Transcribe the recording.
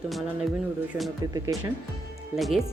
तुम्हाला नवीन व्हिडिओचे नोटिफिकेशन लगेच.